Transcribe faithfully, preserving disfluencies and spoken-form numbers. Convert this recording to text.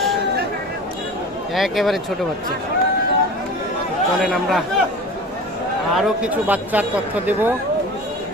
একেবারে ছোট বাচ্চা। চলেন, আমরা আরো কিছু বাচ্চার তথ্য দেব।